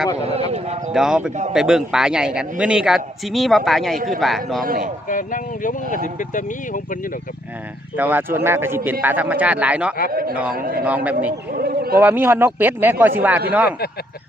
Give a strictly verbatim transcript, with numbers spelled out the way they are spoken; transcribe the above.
ครับผม เดี๋ยวไปไปเบิ่งปลาใหญ่กันมื้อนี้ก็สิมีว่าปลาใหญ่ขึ้นว่าน้องนี่ ก็นั่งเดี๋ยวมันก็สิเป็นตะมีของเพิ่นอยู่ดอกครับ อ่าแต่ว่าส่วนมากก็สิเป็นปลาธรรมชาติหลายเนาะ ครับ น้องน้องแบบนี้เพราะว่ามีฮอดนกเป็ดแม่ก็สิว่าพี่น้อง